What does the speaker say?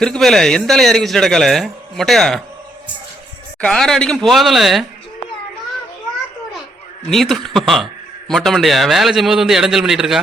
கிறுக்கு பையில எந்த ஆளை ஏறி குச்சிட்டு கிடக்கால மொட்டையா? கார் அடிக்கும் போதல. நீ தூரமா மொட்டை மண்டையா வேலை செய்யும்போது வந்து இடைஞ்சல் பண்ணிட்டு இருக்கா.